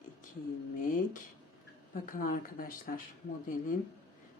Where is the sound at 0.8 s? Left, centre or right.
Left.